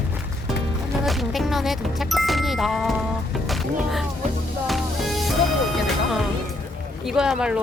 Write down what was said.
오늘 뱅뱅런에 도착했습니다. 우와, 멋있다. 이거 보고 올게 내가. 이거야말로.